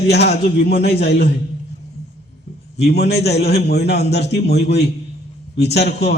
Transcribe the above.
हा अजून विमो नाही जायलो है, विमो नाही जायलो है, मोईना अंदर ती मोई गोई विचार को.